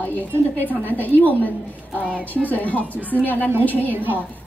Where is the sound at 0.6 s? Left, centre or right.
Left.